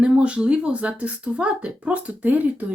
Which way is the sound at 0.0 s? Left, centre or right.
Right.